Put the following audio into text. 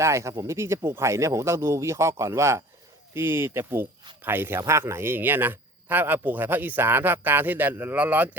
ได้ครับผมพี่จะปลูกไผ่เนี่ยผมต้องดูวิเคราะห์ก่อนว่า พี่จะปลูกไผ่แถวภาคไหนอย่างเงี้ยนะถ้าเอาปลูกแถวภาคอีสานภาคกลางที่แดดร้อนๆ